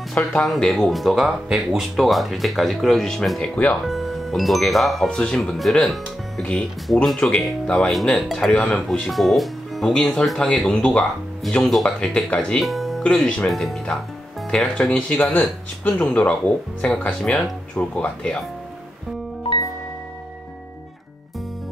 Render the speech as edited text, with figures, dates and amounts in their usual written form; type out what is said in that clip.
설탕 내부 온도가 150도가 될 때까지 끓여주시면 되고요. 온도계가 없으신 분들은 여기 오른쪽에 나와 있는 자료 화면 보시고 녹인 설탕의 농도가 이 정도가 될 때까지 끓여주시면 됩니다. 대략적인 시간은 10분 정도라고 생각하시면 좋을 것 같아요.